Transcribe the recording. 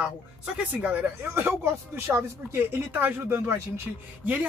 Só que assim, galera, eu gosto do Chaves porque ele tá ajudando a gente e ele